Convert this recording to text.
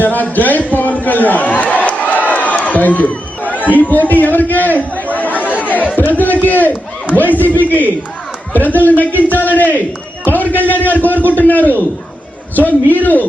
జై Pawan Kalyan. Thank you. ఈ పోటీ ఎవరికి? ప్రజలకి, వైసీపీకి. ప్రజల్ని నగ్గించాలని పవన్ కళ్యాణ్ గారు కోరుకుంటున్నారు. సో మీరు.